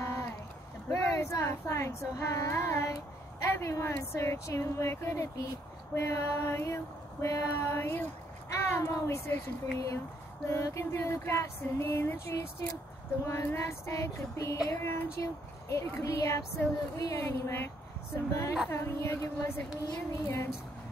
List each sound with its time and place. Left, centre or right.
0.8 s female singing: left